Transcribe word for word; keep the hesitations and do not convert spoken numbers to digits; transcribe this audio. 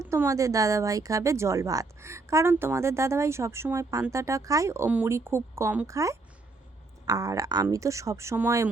তোমাদের দাদাভাই খাবে জল ভাত, কারণ তোমাদের দাদাভাই সবসময় পান্তাটা খায়, ও মুড়ি খুব কম খায়। আর আমি তো সব সময়।